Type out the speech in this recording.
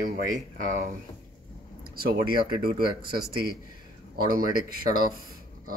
Way. So what you have to do to access the automatic shut off